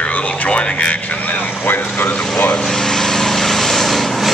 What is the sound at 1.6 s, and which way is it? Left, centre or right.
Speech, left.